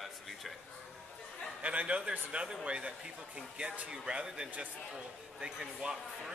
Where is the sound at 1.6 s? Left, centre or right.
Right.